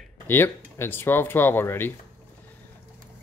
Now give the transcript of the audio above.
Yep, it's 12:12 already.